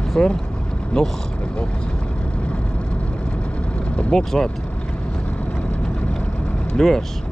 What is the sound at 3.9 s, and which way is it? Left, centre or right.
Speech, centre.